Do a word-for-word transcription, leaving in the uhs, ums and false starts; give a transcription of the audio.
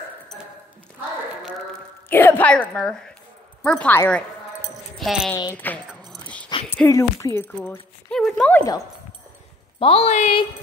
Pirate Murr. Yeah, Pirate Murr. Murr Pirate. Hey, Pickles. Hello, Pickles. Hey, where'd Molly go? Molly!